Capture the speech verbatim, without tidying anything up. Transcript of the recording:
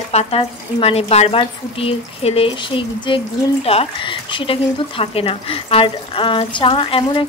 পাতা মানে বারবার ফুটিয়ে খেলে সেই যে গুণটা সেটা কিন্তু থাকে না। আর চা এমন।